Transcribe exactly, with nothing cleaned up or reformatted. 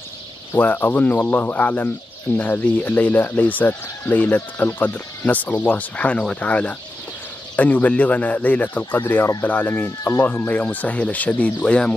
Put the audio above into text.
وأظن والله أعلم أن هذه الليلة ليست ليلة القدر. نسأل الله سبحانه وتعالى أن يبلغنا ليلة القدر يا رب العالمين. اللهم يا مسهل الشديد ويا.